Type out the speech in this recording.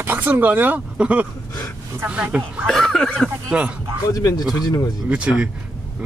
팍 쓰는 거 아니야? 전방에 과속 방지턱이 자, 있습니다. 꺼지면 이제 조지는 거지. 그치.